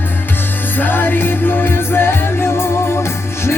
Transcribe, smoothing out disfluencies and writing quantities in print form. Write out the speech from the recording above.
За рідную землю.